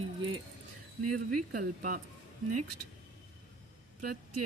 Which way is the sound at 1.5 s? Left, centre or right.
Right.